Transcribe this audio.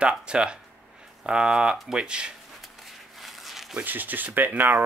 Adapter, which is just a bit narrow.